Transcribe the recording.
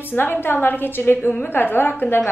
Sınaq imtahanları keçirilib, ümumi qaydalar haqqında.